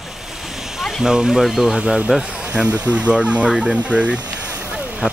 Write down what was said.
November 2010 and this is Broadmoor Eden Prairie.